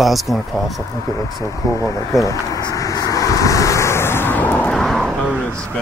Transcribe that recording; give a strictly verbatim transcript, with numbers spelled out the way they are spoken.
Clouds going across. I think it looks so cool, and I kind of.